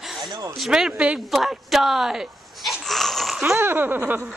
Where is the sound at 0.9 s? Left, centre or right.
Centre.